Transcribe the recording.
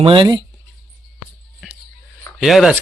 म्हणाली एकदाच.